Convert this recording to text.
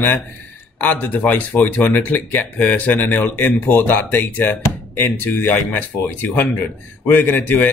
Add the device 4200, click get person, and it'll import that data into the IMS 4200. We're going to do it.